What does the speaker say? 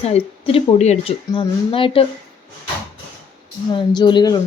ഇത്തിരി പൊടിയടിച്ചു, നന്നായിട്ട് ജോലികളുണ്ട്.